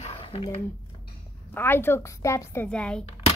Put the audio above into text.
And then I took steps today.